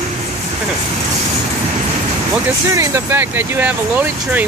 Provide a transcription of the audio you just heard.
Well, considering the fact that you have a loaded train